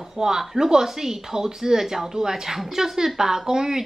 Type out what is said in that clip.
话，如果是以投资的角度来讲，就是把公寓。